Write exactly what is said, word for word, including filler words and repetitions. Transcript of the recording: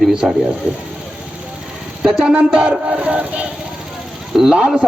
हिरवी साडी असते. त्याच्यानंतर लाल.